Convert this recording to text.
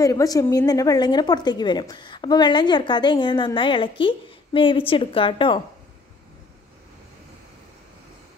വരുമ്പോൾ ചെമ്മീൻ തന്നെ വെള്ളം ഇങ്ങനെ പുറത്തേക്ക് വരും. അപ്പോൾ വെള്ളം ചേർക്കാതെ ഇങ്ങനെ നന്നായി ഇളക്കി വേവിച്ചെടുക്കുക കേട്ടോ.